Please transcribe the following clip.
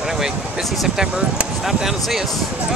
But anyway, busy September. Stop down and see us.